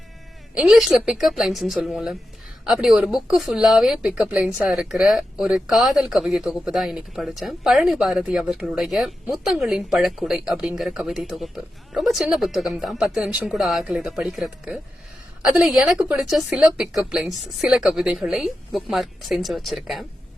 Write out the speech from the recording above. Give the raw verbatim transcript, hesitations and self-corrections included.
இங்கிலீஷ்ல pickup lines சொல்லுவோம்ல, அப்படி ஒரு புக்கு ஃபுல்லாவே பிக்கப் லைன்ஸா இருக்கிற ஒரு காதல் கவிதை தொகுப்பு தான் இன்னைக்கு படிச்சேன். பழனி பாரதி அவர்களுடைய முத்தங்களின் பழக்குடை அப்படிங்கிற கவிதை தொகுப்பு. ரொம்ப சின்ன புத்தகம் தான், பத்து நிமிஷம் கூட ஆகல இதை படிக்கிறதுக்கு. அதுல எனக்கு பிடிச்ச சில பிக்கப் லைன்ஸ், சில கவிதைகளை புக் மார்க் செஞ்சு வச்சிருக்கேன்.